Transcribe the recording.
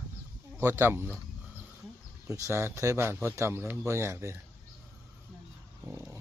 พ่อจำเนาะ ปรึกษาไทบ้านพ่อจำแล้วมันบ่ยากเด้